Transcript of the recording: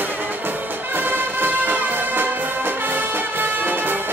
(no speech)